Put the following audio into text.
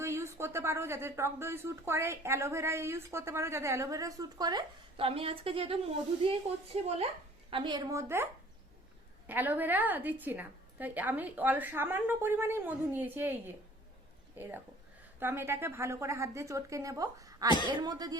Use করতে পারো যাদের টক দই স্যুট করে, aloe vera use করতে পারো যাদের aloe vera sweet করে। তো আমি আজকে যেহেতু মধু দিয়েই করছি বলে আমি এর মধ্যে অ্যালোভেরা দিচ্ছি না, তাই আমি সামান্য পরিমাণে মধু নিয়েছি। এই যে, এই দেখো। তো আমি এটাকে ভালো করে হাত দিয়ে চটকে নেব। আর এর মধ্যে দিয়ে